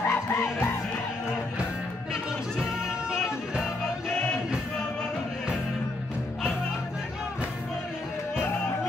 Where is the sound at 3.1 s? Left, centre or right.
Centre.